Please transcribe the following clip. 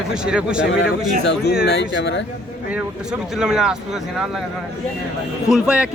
খুশি, এটা খুশি, আমি এটা খুশি। জুম নাই ক্যামেরায়। এটা ছবি তুললাম না, আসতে না আল্লাহ। ফুল পায়া।